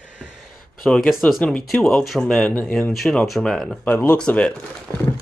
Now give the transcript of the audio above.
So I guess there's going to be two Ultramen in Shin Ultraman, by the looks of it.